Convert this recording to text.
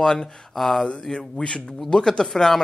We should look at the phenomenon.